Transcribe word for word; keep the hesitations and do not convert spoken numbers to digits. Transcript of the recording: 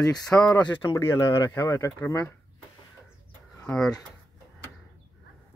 जी सारा सिस्टम बढ़िया लगा रखा हुआ है ट्रैक्टर में। और।